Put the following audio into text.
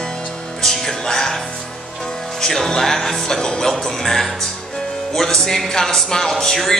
But she could laugh. She had a laugh like a welcome mat. Wore the same kind of smile, curious.